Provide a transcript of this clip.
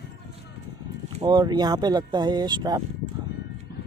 और यहाँ पे लगता है ये स्ट्रैप।